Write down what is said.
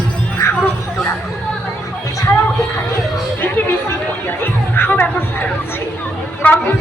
সুরক্ষিত রাখুন। এছাড়াও এখানে ডিটিডিসি কুরিয়ারের সুব্যবস্থা রয়েছে।